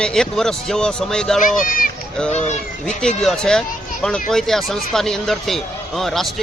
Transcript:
એક વર્ષ જેવો સમયગાળો વીતી ગયો છે, પણ તોય તે આ સંસ્થાની અંદરથી રાષ્ટ્રીય.